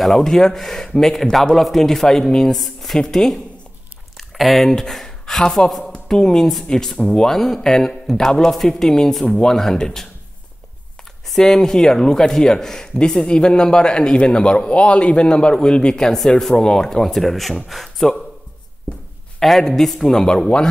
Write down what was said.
Allowed here. Make double of 25 means 50, and half of 2 means it's 1, and double of 50 means 100. Same here, look at here. This is even number and even number. All even number will be cancelled from our consideration. So add these two number, 100.